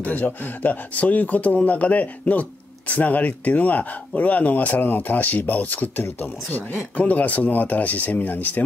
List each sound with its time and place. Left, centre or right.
0.0 s speech: left